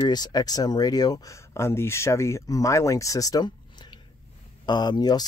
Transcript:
Sirius XM radio on the Chevy MyLink system. You also